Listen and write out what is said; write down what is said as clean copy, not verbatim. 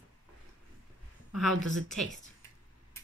How does it taste?